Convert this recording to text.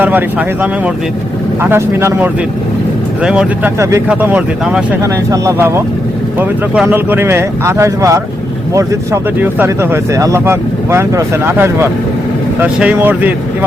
বাড়ি শাহী জামে মসজিদ, 28 মিনার মসজিদ, যে মসজিদটা একটা বিখ্যাত মসজিদ, আমরা সেখানে ইনশাআল্লাহ যাব। পবিত্র কোরআনুল করিমে 28 বার মসজিদ শব্দটি উচ্চারিত হয়েছে, আল্লাহ পাক বয়ান করেছেন 28 বার। তো সেই মসজিদ।